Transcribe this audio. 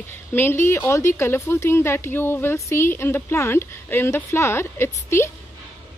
Mainly all the colorful thing that you will see in the plant, in the flower, it's the